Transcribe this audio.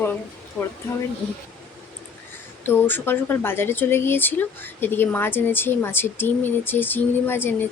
পড়তে হবে। তো সকাল সকাল বাজারে চলে গিয়েছিল। এদিকে মাছ এনেছে, মাছের ডিম এনেছে, চিংড়ি মাছ এনেছে।